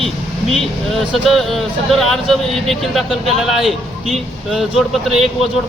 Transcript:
मी सदर अर्ज देखील दाखल केलेला आहे की जोडपत्र 1 व जोड.